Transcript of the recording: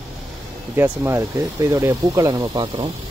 வித்தியாசமாக இருக்குது. இப்போ இதோடைய பூக்களை நம்ம பார்க்குறோம்.